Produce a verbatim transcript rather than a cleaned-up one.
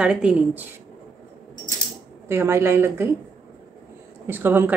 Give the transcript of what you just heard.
साढ़े तीन इंच। तो ये हमारी लाइन लग गई। इसको अब हम।